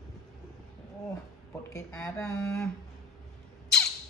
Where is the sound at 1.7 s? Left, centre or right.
Centre.